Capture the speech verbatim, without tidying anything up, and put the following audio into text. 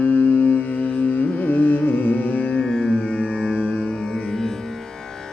(no speech)